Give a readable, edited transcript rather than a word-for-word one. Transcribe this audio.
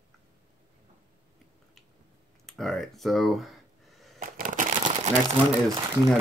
Alright, so next one is Peanut.